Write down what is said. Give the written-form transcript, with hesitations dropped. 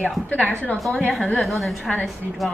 料，就感觉是那种冬天很冷都能穿的西装。